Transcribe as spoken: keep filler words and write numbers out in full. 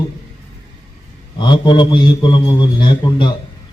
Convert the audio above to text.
ఆ కులము ఈ కులము లేకుండా.